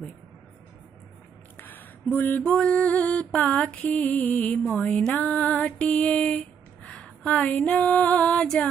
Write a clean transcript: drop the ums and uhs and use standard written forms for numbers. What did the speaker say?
বুলবুল পাখি ময়না টিয়ে আয়না।